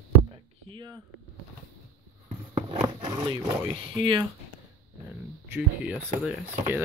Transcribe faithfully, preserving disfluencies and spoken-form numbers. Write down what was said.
Back here, Leroy here, and Duke here. So there, yeah.